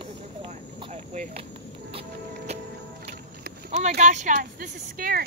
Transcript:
We're fine. All right, wait. Oh my gosh, guys, this is scary.